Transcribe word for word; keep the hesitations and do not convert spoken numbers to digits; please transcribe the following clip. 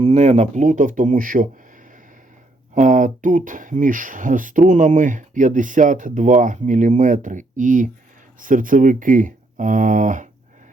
Не наплутав, тому що а, тут між струнами п'ятдесят два міліметри і серцевики а,